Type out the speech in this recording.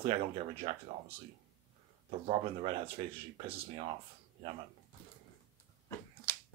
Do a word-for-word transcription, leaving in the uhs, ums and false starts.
Hopefully I don't get rejected, obviously. The rub in the redhead's face, she pisses me off. Yeah, man.